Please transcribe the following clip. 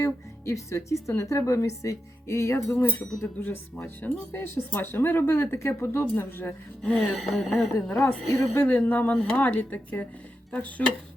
І все, тісто не треба місити. І я думаю, що буде дуже смачно. Ну, звісно, смачно. Ми робили таке подобне вже не один раз. І робили на мангалі таке. Так що.